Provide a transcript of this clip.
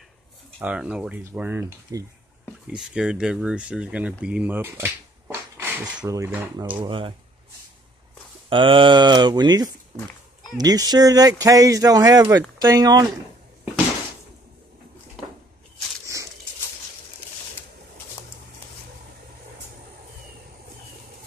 I don't know what he's wearing. He's scared the rooster's gonna beat him up. I just really don't know why. We need to... You sure that cage don't have a thing on it?